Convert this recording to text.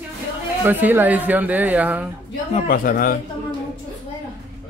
Pues sí, la decisión de ella. Ajá. No pasa nada. Toma mucho suero.